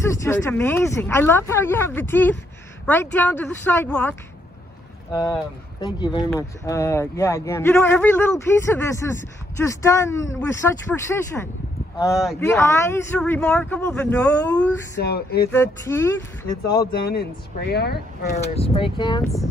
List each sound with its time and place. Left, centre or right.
0.0 s a man's voice: centre
12.4 s a man's voice: centre
15.0 s speech: left
15.5 s a man's voice: centre
17.1 s speech: left
18.5 s a man's voice: left